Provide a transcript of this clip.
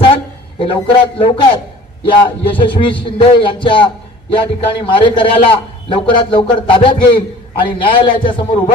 हे लवकरात लवकर या यशस्वी शिंदे यांच्या या ठिकाणी मारेकऱ्याला लवकरात लवकर ताब्यात घेईल आणि न्यायालयाच्या समोर उभं.